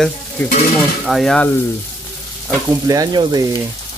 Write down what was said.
Que fuimos allá al cumpleaños de